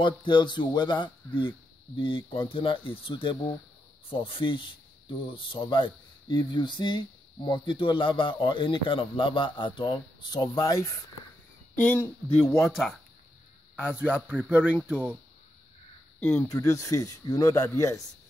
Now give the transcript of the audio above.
What tells you whether the container is suitable for fish to survive? If you see mosquito larvae or any kind of larva at all survive in the water as you are preparing to introduce fish, you know that yes,